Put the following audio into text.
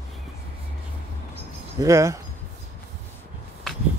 Yeah.